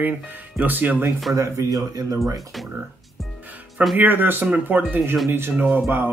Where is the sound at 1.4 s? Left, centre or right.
Right.